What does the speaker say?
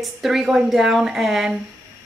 It's 3 going down and